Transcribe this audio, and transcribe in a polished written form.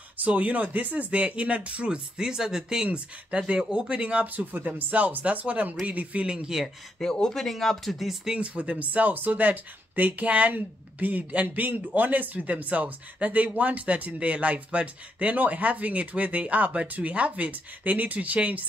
So, you know, this is their inner truths. These are the things that they're opening up to for themselves. That's what I'm really feeling here. They're opening up to these things for themselves so that they can be and being honest with themselves that they want that in their life, but they're not having it where they are. But to have it, they need to change.